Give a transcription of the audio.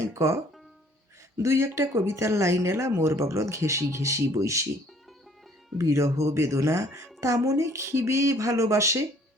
ক। দুই একটা কবিতার লাইন এলা মোর বগলত ঘেঁষি ঘেঁষি বইসি। বিরহ বেদনা তা মনে খিবে ভালোবাসে।